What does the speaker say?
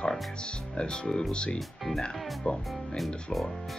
Carcass, as we will see now, boom, in the floor.